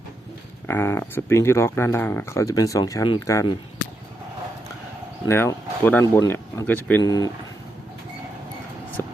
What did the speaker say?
สปริงที่ล็อกด้านล่างเขาจะเป็นสองชั้นกัน แล้วตัวด้านบนเนี่ยมันก็จะเป็น